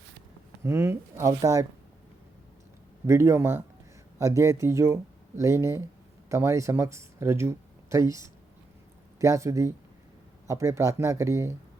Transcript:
હું આવતા વિડીયોમાં અધ્યાય ત્રીજો લઈને તમારી સમક્ષ રજૂ થઈશ. ત્યાં સુધી આપણે પ્રાર્થના કરીએ.